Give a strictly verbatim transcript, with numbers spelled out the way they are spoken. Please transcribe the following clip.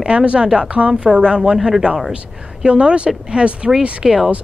Amazon dot com for around one hundred dollars. You'll notice it has three scales.